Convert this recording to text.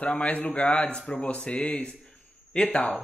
Mostrar mais lugares para vocês e tal.